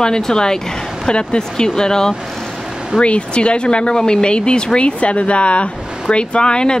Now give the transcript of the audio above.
Wanted to put up this cute little wreath. Do you guys remember when we made these wreaths out of the grapevine?